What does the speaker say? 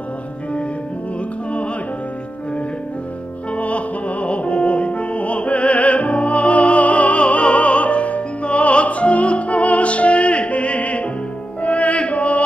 に向かいて母を呼べば懐かしい笑顔。